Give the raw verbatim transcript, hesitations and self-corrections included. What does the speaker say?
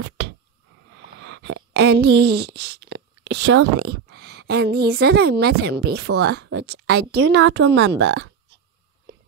And he sh- showed me. And he said I met him before, which I do not remember.